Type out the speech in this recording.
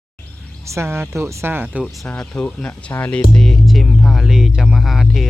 สาธุ สาธุ สาธุ นะ ชาลิติ ชิมพาลี จะ มหาเถ